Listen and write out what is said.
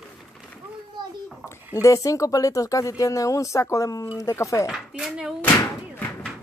De 5 palitos casi tiene un saco de café. Tiene un marido.